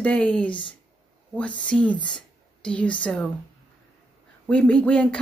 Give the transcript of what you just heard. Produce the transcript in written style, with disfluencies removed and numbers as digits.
Today is, what seeds do you sow? We